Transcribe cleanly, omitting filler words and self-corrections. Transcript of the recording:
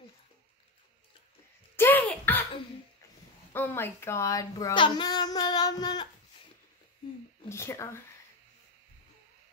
Dang it! Ah. Oh my god, bro. Yeah.